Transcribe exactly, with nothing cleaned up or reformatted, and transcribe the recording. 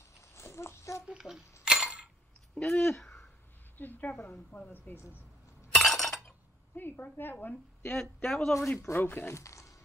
Let's just drop this one. Uh, Just drop it on one of those pieces. Hey, you broke that one. Yeah, that was already broken.